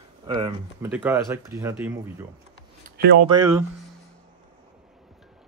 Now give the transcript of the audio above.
Men det gør jeg altså ikke på de her demo-videoer. Herovre bagved,